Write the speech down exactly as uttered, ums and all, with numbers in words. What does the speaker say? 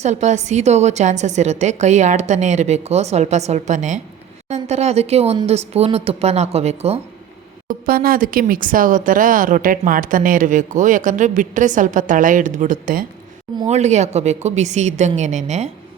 ಸ್ವಲ್ಪ ಸೀದೋಗೋ ಚಾನ್ಸಸ್ ಇರುತ್ತೆ, ಕೈ ಆಡ್ತಾನೆ ಇರಬೇಕು ಸ್ವಲ್ಪ ಸ್ವಲ್ಪನೇ. ನಂತರ ಅದಕ್ಕೆ ಒಂದು ಸ್ಪೂನು ತುಪ್ಪನ ಹಾಕೋಬೇಕು. ತುಪ್ಪನ ಅದಕ್ಕೆ ಮಿಕ್ಸ್ ಆಗೋ ಥರ ರೊಟೇಟ್ ಮಾಡ್ತಾನೆ ಇರಬೇಕು, ಯಾಕಂದರೆ ಬಿಟ್ಟರೆ ಸ್ವಲ್ಪ ತಳ ಹಿಡಿದ್ಬಿಡುತ್ತೆ. ಮೋಲ್ಡ್ಗೆ ಹಾಕೋಬೇಕು ಬಿಸಿ ಇದ್ದಂಗೆನೇ.